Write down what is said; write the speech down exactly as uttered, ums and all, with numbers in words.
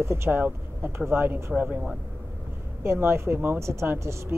With the child and providing for everyone. In life, we have moments of time to speak.